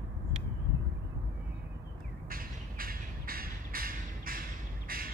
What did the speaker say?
(no speech)